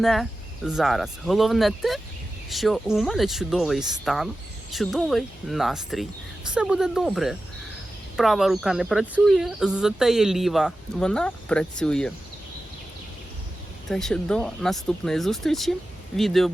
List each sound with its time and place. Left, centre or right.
0.0 s speech: centre
13.9 s speech: centre